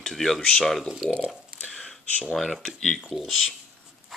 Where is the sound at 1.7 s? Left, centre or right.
Centre.